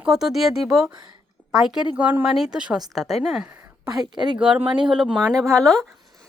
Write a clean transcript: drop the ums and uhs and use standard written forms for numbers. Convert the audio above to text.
কত দিয়ে দিব? পাইকারি গড় মানেই তো সস্তা, তাই না? পাইকারি গড় মানে হলো মানে ভালো।